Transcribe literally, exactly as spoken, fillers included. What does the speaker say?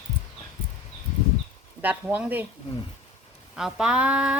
ดัดห่วงดิ อืม เอาป้า